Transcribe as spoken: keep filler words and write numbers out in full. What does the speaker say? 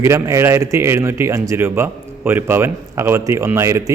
Gram ഏഴായിരത്തി എഴുന്നൂറ്റി അഞ്ച് രൂപ. ഒരു പവൻ അറുപത്തി ഒന്നായിരത്തി.